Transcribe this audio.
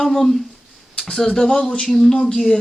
Там он создавал очень многие